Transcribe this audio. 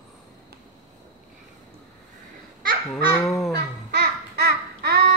Oh.